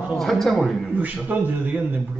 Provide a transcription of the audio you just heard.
살짝 올리는 거죠. 60도 돼야 되겠네.